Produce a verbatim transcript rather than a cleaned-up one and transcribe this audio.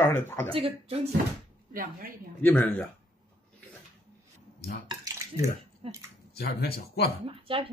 还得大点。这个整体两瓶一瓶。一瓶一。你看，这个加一瓶小罐头。加一瓶。